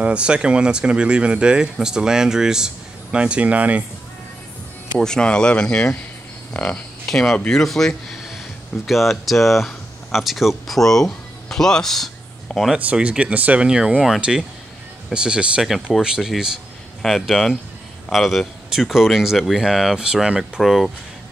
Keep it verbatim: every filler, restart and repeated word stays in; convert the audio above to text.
Uh, second one that's gonna be leaving today, Mister Landry's nineteen ninety Porsche nine eleven here. Uh, came out beautifully. We've got uh, OptiCoat Pro Plus on it, so he's getting a seven-year warranty. This is his second Porsche that he's had done out of the two coatings that we have, Ceramic Pro.